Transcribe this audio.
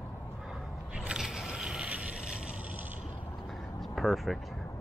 It's perfect.